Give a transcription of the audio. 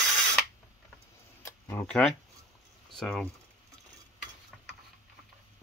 Okay, so.